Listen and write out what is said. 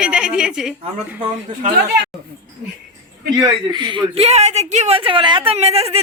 এটাই দিয়েছি। আমরা তো তখন তো কি হয়েছে, কি বলছো? কি হয়েছে, কি বলছে বলো, এত মেজাজ।